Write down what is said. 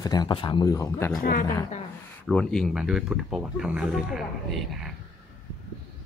แสดงภาษามือของแต่ละองค์นะฮะ ล้วนอิงมาด้วยพุทธประวัติทั้งนั้นเลยนะฮะนี่นะฮะ